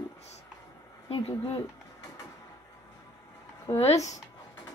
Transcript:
Goose. Goose.